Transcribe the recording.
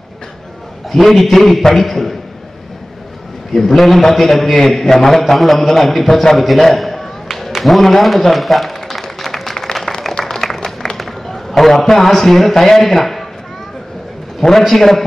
தேடி தேடி படிக்கிறது. என் பிள்ளைகள்லாம் பார்த்தீங்களா எப்படி, என் மகன் தமிழ் அமுதெல்லாம் எப்படி பேசுறா பத்தியில 3 மணி நேரம் பேசுவா விட்டா. அவங்க அப்பா ஆசிரியரை தயாரிக்கிறான். புரட்சிகர.